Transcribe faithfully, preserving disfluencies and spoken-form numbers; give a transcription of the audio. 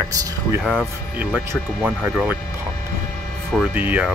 Next, we have electric one hydraulic pump for the uh,